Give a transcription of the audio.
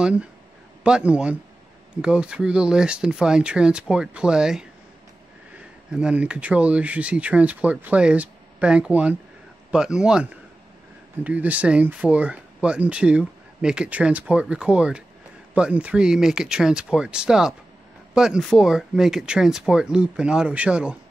Button 1, go through the list and find transport play. And then in controllers you see transport play is bank 1, button 1. And do the same for button 2, make it transport record. Button 3, make it transport stop. Button 4, make it transport loop and auto shuttle.